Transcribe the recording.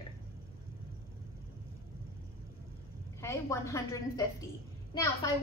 Okay, 150. Now, if I